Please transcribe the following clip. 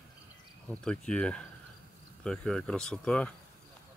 Вот такая красота.